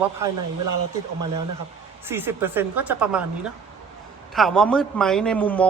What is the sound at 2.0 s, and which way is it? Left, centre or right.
A woman's voice, centre.